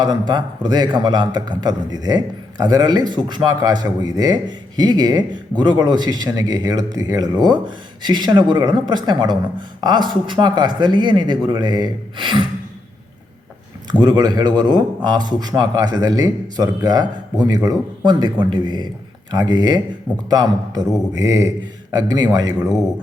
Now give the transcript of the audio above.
ಆದಂಥ ಹೃದಯ ಕಮಲ ಅಂತಕ್ಕಂಥದ್ದೊಂದಿದೆ, ಅದರಲ್ಲಿ ಸೂಕ್ಷ್ಮಾಕಾಶವೂ ಇದೆ. ಹೀಗೆ ಗುರುಗಳು ಶಿಷ್ಯನಿಗೆ ಹೇಳಲು ಶಿಷ್ಯನ ಗುರುಗಳನ್ನು ಪ್ರಶ್ನೆ ಮಾಡುವನು, ಆ ಸೂಕ್ಷ್ಮಾಕಾಶದಲ್ಲಿ ಏನಿದೆ ಗುರುಗಳೇ? ಗುರುಗಳು ಹೇಳುವರು, ಆ ಸೂಕ್ಷ್ಮಾಕಾಶದಲ್ಲಿ ಸ್ವರ್ಗ ಭೂಮಿಗಳು ಹೊಂದಿಕೊಂಡಿವೆ. ಹಾಗೆಯೇ ಮುಕ್ತಾಮುಕ್ತರು ಉಭೇ ಅಗ್ನಿವಾಯುಗಳು.